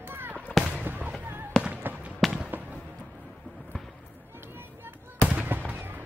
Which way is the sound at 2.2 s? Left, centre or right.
Centre.